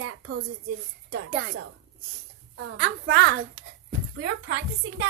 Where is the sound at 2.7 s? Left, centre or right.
Right.